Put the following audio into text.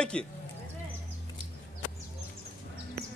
Peki.